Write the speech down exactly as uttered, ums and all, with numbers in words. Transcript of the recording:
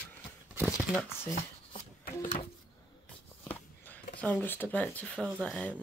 That's it. So I'm just about to throw that out.